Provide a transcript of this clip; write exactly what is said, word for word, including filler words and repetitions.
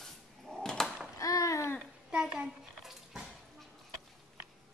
嗯，再见。